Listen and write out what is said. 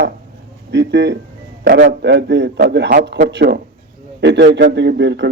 দিতে তারা তাদের হাত খরচ এটা এখান থেকে বের করে।